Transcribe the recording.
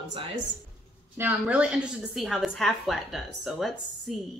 Size. Now I'm really interested to see how this half flat does. So let's see.